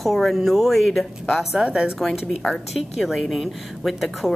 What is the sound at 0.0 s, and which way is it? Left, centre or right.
A woman's voice, centre.